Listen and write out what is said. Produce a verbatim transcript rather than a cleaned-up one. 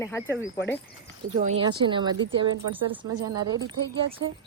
સાચવવી પડે. તો જો અહીંયા છે ને અમારા દિત્યાબેન પણ સરસ મજાના રેડી થઈ ગયા છે.